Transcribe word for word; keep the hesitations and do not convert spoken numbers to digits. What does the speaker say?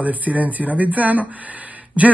Del Silenzio in Avezzano.